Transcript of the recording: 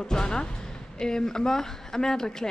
جوانە. ئەمەیان.